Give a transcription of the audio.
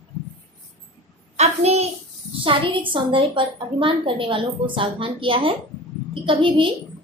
अपने शारीरिक सौंदर्य पर अभिमान करने वालों को सावधान किया है कि कभी भी।